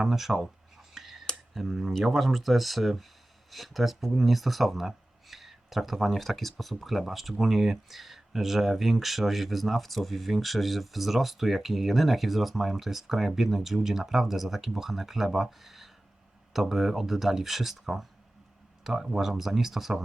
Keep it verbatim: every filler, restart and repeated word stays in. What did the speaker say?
Show. Ja uważam, że to jest, to jest niestosowne traktowanie w taki sposób chleba, szczególnie że większość wyznawców i większość wzrostu, jaki, jedyny jaki wzrost mają, to jest w krajach biednych, gdzie ludzie naprawdę za taki bochenek chleba to by oddali wszystko. To uważam za niestosowne.